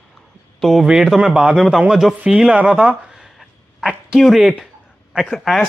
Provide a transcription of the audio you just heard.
तो वेट तो मैं बाद में बताऊंगा। जो फील आ रहा था एक्यूरेट एज।